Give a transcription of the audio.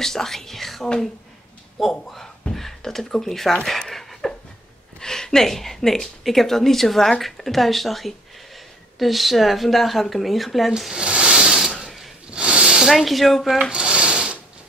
Dagje. Gewoon, wow. Dat heb ik ook niet vaak. Nee, ik heb dat niet zo vaak, een thuisdagje. Dus vandaag heb ik hem ingepland. Gordijntjes open.